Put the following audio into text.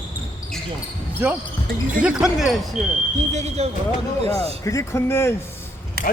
2점? 2점? 그게 컸네, 씨. 흰색이 잘 야, 그게 컸네, 씨.